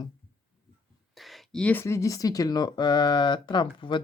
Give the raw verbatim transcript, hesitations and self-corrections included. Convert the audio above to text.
Если действительно э, Трамп введе